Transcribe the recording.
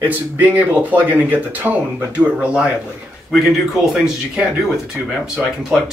It's being able to plug in and get the tone, but do it reliably. We can do cool things that you can't do with the tube amp, so I can plug